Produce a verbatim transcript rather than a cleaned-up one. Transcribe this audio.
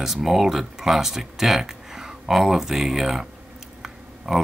This molded plastic deck, all of the uh, all